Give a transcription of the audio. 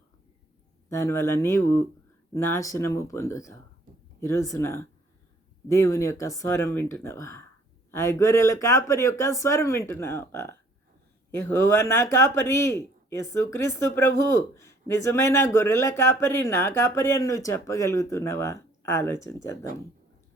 దానివల్ల నీవు నాశనము పొందుతావు. ఈ రోజున దేవుని యొక్క స్వరం వింటున్నావా? ఆ గొర్రెల కాపరి యొక్క స్వరం వింటున్నావా? యెహోవా నా కాపరి, యేసుక్రీస్తు ప్రభు నిజమైన గొర్రెల కాపరి, నా కాపరి అని నువ్వు చెప్పగలుగుతున్నావా? ఆలోచన చేద్దాం.